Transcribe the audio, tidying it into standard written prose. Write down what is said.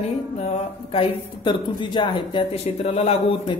काही तरतुदी ज्या आहेत त्या त्या क्षेत्राला लागू होत नाहीत.